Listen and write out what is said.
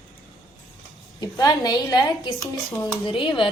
இப்போ நெய்யில் கிஸ்மிஸ் முந்திரி.